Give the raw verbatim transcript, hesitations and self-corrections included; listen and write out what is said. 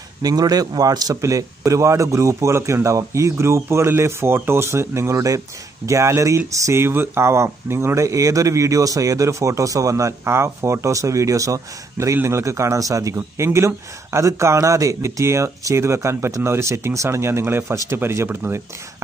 നിങ്ങളുടെ വാട്സപ്പിലെ ഒരുപാട് ഗ്രൂപ്പുകളൊക്കെ ഉണ്ടാവാം. ഈ ഗ്രൂപ്പുകളിലെ ഫോട്ടോസ് നിങ്ങളുടെ ഗാലറിയിൽ സേവ് ആവാം. നിങ്ങളുടെ ഏതൊരു വീഡിയോസോ ഏതൊരു ഫോട്ടോസോ വന്നാൽ ആ ഫോട്ടോസോ വീഡിയോസോ ഗാലറിയിൽ നിങ്ങൾക്ക് കാണാൻ സാധിക്കും. എങ്കിലും അത് കാണാതെ നെറ്റ് ചെയ്ത് വെക്കാൻ പറ്റുന്ന ഒരു സെറ്റിംഗ്സാണ് ഞാൻ നിങ്ങളെ ഫസ്റ്റ് പരിചയപ്പെടുത്തുന്നത്.